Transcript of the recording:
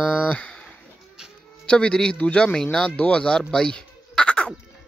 24 تاریخ دوجا مہینہ 2022۔